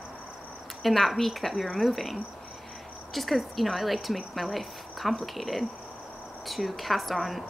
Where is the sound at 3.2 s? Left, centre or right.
Centre.